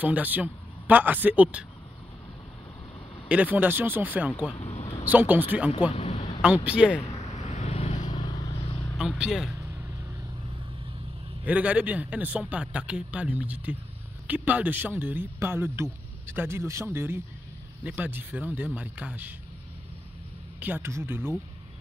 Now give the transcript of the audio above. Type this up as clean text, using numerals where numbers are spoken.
Fondations pas assez hautes. Et les fondations sont faites en quoi? Sont construites en quoi? En pierre. En pierre. Et regardez bien, elles ne sont pas attaquées par l'humidité. Qui parle de champ de riz parle d'eau. C'est-à-dire le champ de riz n'est pas différent d'un marécage qui a toujours de l'eau.